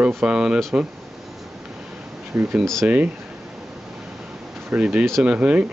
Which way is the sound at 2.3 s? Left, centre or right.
Right.